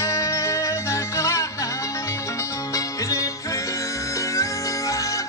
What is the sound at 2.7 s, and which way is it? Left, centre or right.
Music, left.